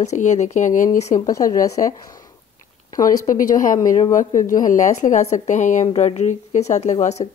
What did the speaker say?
ये देखिए अगेन ये सिंपल सा ड्रेस है और इस पर भी जो है मिरर वर्क जो है लेस लगा सकते हैं या एम्ब्रॉयडरी के साथ लगवा सकते।